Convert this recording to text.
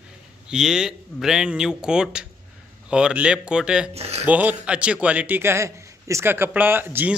ये brand new coat और lab coat है, बहुत अच्छी क्वालिटी का है। इसका कपड़ा जीन्स।